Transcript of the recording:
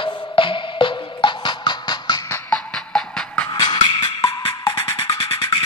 (no speech)